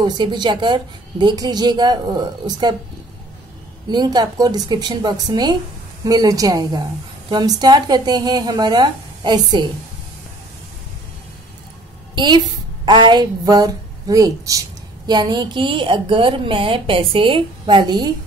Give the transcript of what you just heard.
उसे भी जाकर देख लीजिएगा, उसका लिंक आपको डिस्क्रिप्शन बॉक्स में मिल जाएगा। तो हम स्टार्ट करते हैं हमारा essay. If I were rich, यानी कि अगर मैं पैसे वाली।